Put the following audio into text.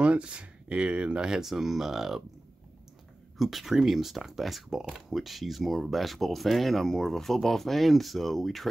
And I had some Hoops Premium Stock basketball, which he's more of a basketball fan. I'm more of a football fan, so we trade.